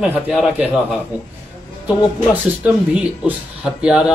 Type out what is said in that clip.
मैं हत्यारा कह रहा हूं तो वो पूरा सिस्टम भी उस हत्यारा।